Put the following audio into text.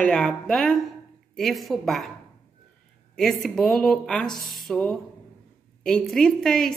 Coalhada e fubá. Esse bolo assou em 30.